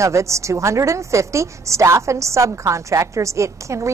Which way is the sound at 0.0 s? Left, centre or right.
Right.